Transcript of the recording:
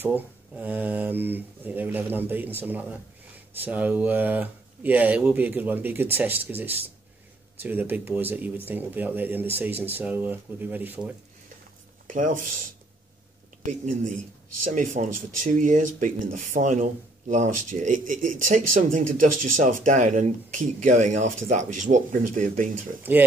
Before. I think they were 11 unbeaten, something like that. So, yeah, it will be a good one. It'll be a good test because it's two of the big boys that you would think will be up there at the end of the season, so we'll be ready for it. Playoffs, beaten in the semi-finals for 2 years, beaten in the final last year. It takes something to dust yourself down and keep going after that, which is what Grimsby have been through. Yeah.